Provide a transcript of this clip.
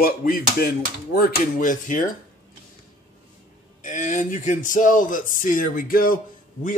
What we've been working with here. And you can tell, let's see, there we go. We